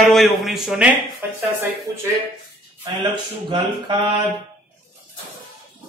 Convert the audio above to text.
હોય 1950 આપ્યું છે. અહીં લખશું ગલખાદ.